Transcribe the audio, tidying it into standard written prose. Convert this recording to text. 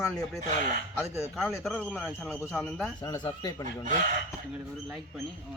காணொலி அப்படியே தொடரலாம். அதுக்கு காணொலியை தொடர்றதுக்கு முன்னாடி சேனலுக்கு புதுசாக வந்திருந்தா சேனலை சப்ஸ்கிரைப் பண்ணிக்கொண்டு எங்களுக்கு ஒரு லைக் பண்ணி.